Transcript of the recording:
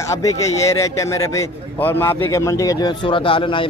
अभी के ये रेट है मेरे भी, और मैं अभी के मंडी के जो है सूरत हाल है ना।